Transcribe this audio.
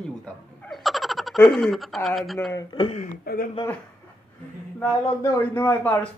Yutab. Ano, édémpé dialogue dé oinumai first.